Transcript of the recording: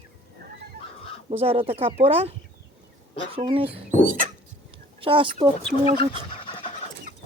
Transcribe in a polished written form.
Бо зараз така пора, що в них часто можуть.